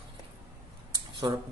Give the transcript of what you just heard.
Sarap.